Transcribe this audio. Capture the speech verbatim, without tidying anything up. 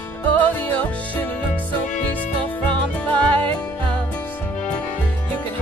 Oh, the ocean looks so peaceful from the lighthouse. You can.